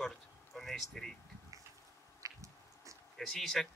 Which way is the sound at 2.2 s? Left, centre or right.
Right.